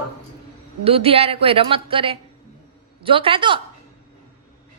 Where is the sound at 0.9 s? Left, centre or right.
Centre.